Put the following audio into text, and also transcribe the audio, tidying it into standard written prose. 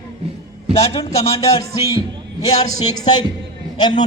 Platoon commander Shri AR Sheikh સાહેબ એમનું.